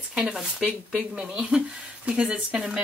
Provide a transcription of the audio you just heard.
It's kind of a big, big mini because it's going to